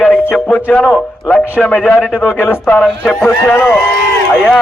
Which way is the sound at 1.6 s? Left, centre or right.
Centre.